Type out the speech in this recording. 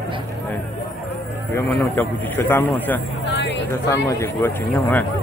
Kuv yuav mus noog cov kuv tsis tshua txaj muag xwb, cov txaj muag ces kuv yuav tsis noog na.